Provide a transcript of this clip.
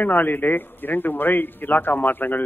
நாளிலே 2 முறை இலாக்கா மாற்றங்கள்.